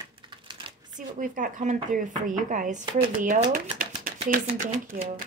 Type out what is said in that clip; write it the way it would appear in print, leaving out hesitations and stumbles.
See what we've got coming through for you guys. For Leo, please and thank you.